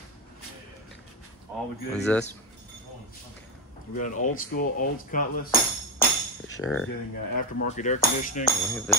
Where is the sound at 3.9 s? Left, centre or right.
Left.